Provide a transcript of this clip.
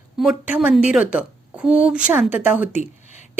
मोठं मंदिर होतं, खूप शांतता होती.